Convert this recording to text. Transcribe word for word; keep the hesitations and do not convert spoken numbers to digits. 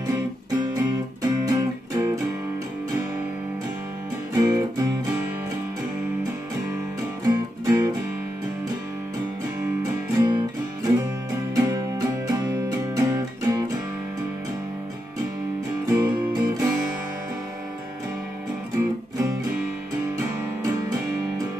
(no speech)